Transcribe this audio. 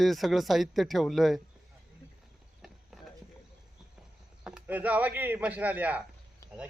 ते सगळं साहित्य ठेवलंय. जावा की मशीन आल्या.